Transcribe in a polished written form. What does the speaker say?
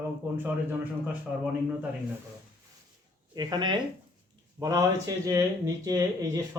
এবং কোন শহরের জনসংখ্যা সর্বনিম্ন তা নির্ণয় করো। এখানে বলা হয়েছে যে নিচে এই যে।